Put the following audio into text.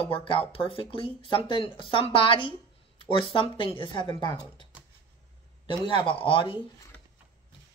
Work out perfectly. Something, somebody or something is heaven bound. Then we have an Audi.